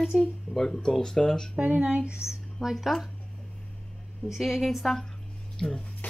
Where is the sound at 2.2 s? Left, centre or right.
Centre.